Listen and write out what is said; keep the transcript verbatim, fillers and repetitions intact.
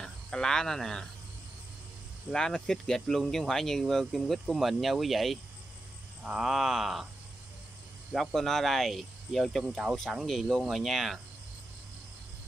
Cái lá nó nè, lá nó khít gịch luôn chứ không phải như kim quýt của mình nha quý vị. Đó, gốc của nó đây, vô trong chậu sẵn gì luôn rồi nha.